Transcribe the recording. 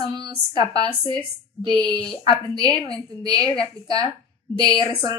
Somos capaces de aprender, de entender, de aplicar, de resolver.